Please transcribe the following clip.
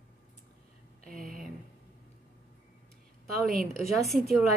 Paulino, eu já senti o.